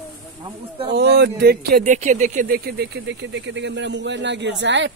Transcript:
ओ देखिए देखिए देखिए देखिए देखिए देखिए देखिए देखिए, मेरा मोबाइल ना गिर जाए।